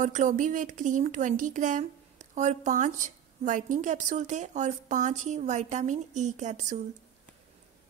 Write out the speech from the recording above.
और क्लोबीवेट क्रीम 20 ग्राम और 5 whitening capsule थे और 5 ही vitamin E capsule.